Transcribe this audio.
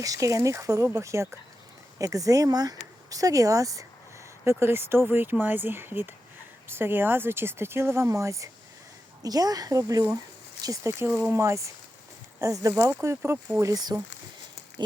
Шкіряних хворобах, як екзема, псоріаз, використовують мазі від псоріазу, чистотілова мазь. Я роблю чистотілову мазь з добавкою прополісу.